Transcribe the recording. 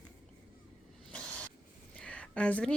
Зверніть